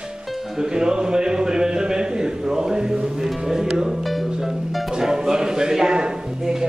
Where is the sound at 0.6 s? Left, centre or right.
Centre.